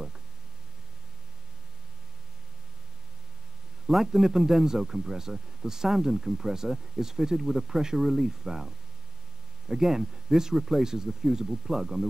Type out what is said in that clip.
Like the Nippondenso compressor, the Sanden compressor is fitted with a pressure relief valve. Again, this replaces the fusible plug on the